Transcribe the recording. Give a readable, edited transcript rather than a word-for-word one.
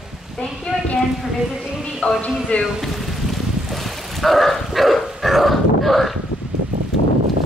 Thank you again for visiting the Oji Zoo.